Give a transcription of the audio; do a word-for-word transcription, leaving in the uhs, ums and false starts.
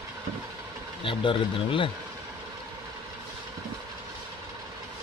ଆପ୍ଟା ବାହାର କରିଦେନ ବୁଝିଲେ।